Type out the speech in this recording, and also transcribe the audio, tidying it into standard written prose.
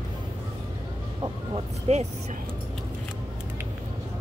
Oh, what's this?